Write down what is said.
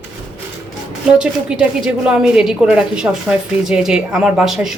হচ্ছে টুকিটাকি যেগুলো আমি রেডি করে রাখি সবসময় ফ্রিজে, যে আমার বাসায়।